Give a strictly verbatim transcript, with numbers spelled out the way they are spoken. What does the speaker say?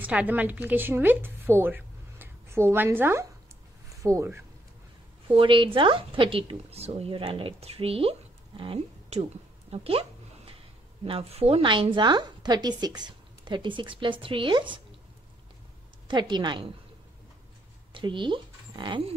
Start the multiplication with four. four ones are four. four eights are thirty-two. So here I'll write three and two. Okay. Now four nines are thirty-six. thirty-six plus three is thirty-nine. three and